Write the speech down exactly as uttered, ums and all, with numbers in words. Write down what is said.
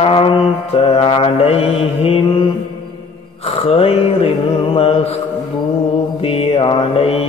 أنعمت عليهم غير المغضوب عليهم.